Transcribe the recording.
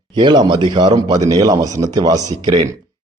7ஆம் அதிகாரம் 17ஆம் வசனத்தை வாசிக்கிறேன்.